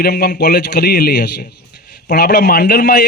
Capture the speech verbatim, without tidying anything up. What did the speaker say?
Viramgam college કરેલી હશે, પણ આપણા માંડલમાં.